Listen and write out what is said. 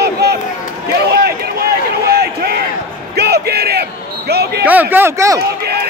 Up, up. Get away, get away, get away. Turn. Go get him. Go get him. Go, go, go. Go get